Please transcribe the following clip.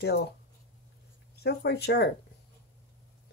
Still quite sharp.